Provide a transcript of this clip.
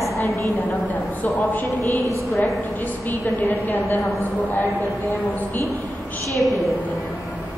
And D, none of them. So option A is correct. जिस भी container के अंदर हम उसको ऐड करते हैं, वो उसकी शेप ले लेते हैं।